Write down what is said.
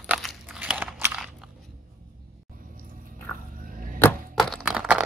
(no speech)